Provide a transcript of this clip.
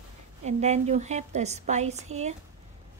And then you have the space here.